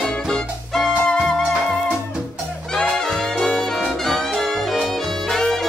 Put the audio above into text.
(no speech)